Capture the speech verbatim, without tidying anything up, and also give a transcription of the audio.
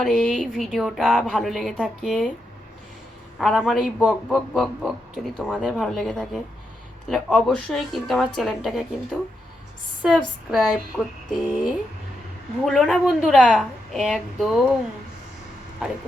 এই ভিডিওটা ভালো লেগে থাকে আর আমার এই বক বক বক বক যদি তোমাদের ভালো লেগে থাকে, তাহলে অবশ্যই কিন্তু আমার চ্যানেলটাকে কিন্তু সাবস্ক্রাইব করতে ভুলো না বন্ধুরা, একদম। আর।